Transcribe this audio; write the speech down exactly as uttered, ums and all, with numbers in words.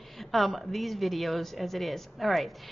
um, these videos as it is. All right.